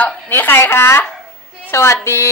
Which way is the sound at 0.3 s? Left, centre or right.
Left.